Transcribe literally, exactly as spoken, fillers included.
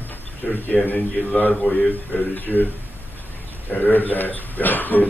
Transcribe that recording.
Türkiye'nin yıllar boyu bölücü terörle yaptığı.